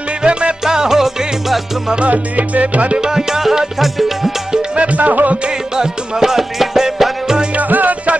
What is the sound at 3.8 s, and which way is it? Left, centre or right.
Music, centre.